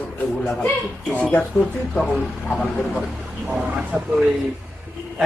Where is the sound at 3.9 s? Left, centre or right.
Centre.